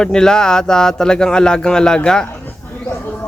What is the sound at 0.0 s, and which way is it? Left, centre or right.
Speech, centre.